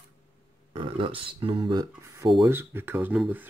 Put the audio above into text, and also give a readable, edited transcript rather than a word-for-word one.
Right, that's number 4's, because number